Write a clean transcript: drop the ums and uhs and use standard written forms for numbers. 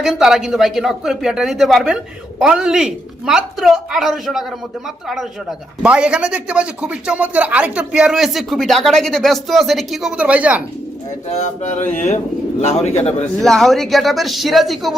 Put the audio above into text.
থাকেন তারা কিন্তু ভাইকে নক করে পেয়ারটা নিতে পারবেন অনলি মাত্র 1800 টাকার মধ্যে, মাত্র 1800 টাকা। ভাই এখানে দেখতে পাচ্ছি খুবই চমৎকার আরেকটা পেয়ার রয়েছে, খুবই ডাকাডাকিতে ব্যস্ত আছে। এটা কি কবুতর ভাইজান? এটা আপনার লাহোরি গেটআপের। লাহোরি গেটআপের সিরাজি কবুতর।